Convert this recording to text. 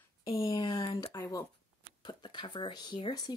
And I will put the cover here so you